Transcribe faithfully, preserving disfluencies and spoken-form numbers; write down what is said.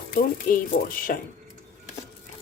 এই বর্ষায়।